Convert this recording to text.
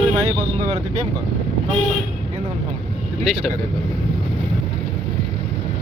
মাইয়ে পছন্দ করে, তুই প্রেম কর, সমস্যা নেই, কিন্তু কোনো সমস্যা নেই। তুই disturb কেন? ডিস্টার্ব কে করবে?